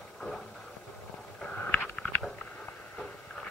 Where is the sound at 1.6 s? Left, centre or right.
Centre.